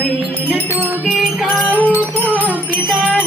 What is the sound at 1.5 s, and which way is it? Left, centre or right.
Music, left.